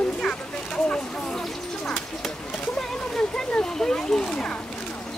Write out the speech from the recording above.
Guck mal, Emma, man kann das durchgehen.